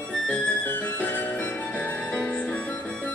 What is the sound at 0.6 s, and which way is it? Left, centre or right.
Music, left.